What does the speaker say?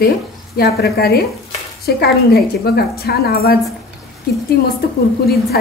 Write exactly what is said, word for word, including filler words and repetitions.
ते या प्रकारे असे काढून घ्यायचे. बघा छान आवाज, किती मस्त कुरकुरीत झाले.